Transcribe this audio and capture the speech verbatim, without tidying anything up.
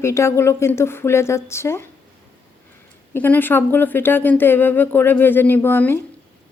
পিঠাগুলো কিন্তু ফুলে যাচ্ছে। এখানে সবগুলো পিঠা কিন্তু এভাবে করে ভেজে নিব আমি।